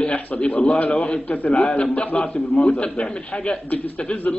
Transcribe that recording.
هيحصل إيه في الماتش والله لو واخد كاس العالم ما طلعش بالمنظر ده. وانت بتعمل حاجة بتستفز.